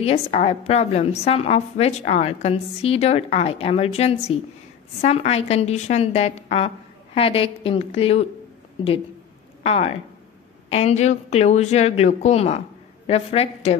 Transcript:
Various eye problems, some of which are considered eye emergency. Some eye conditions that are headache included are angle closure glaucoma, refractive.